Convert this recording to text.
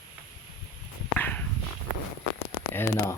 Ayan o.